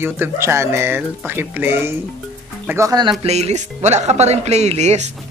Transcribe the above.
YouTube channel. Paki-play. Nagawa ka na ng playlist? Wala ka pa rin playlist.